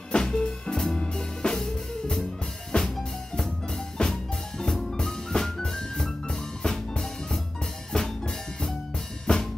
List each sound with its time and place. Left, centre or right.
0.1 s music: centre
7.9 s drum: centre
9.3 s drum kit: centre